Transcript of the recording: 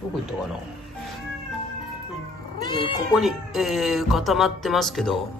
どこ行ったかな。ここに、固まってますけど、